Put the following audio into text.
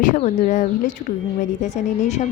বন্ধুরা, village cooking বাড়িতে চ্যানেলে সব।